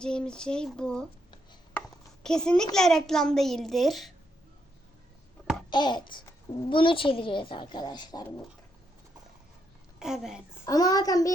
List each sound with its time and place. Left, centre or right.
0.0 s a child's voice: centre
2.2 s a child's voice: centre
5.7 s a child's voice: centre
10.0 s a child's voice: centre
10.7 s a child's voice: centre